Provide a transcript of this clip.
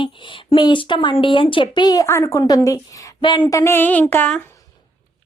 మీ ఇష్టం అండి అని చెప్పి అనుకుంటుంది. వెంటనే ఇంకా.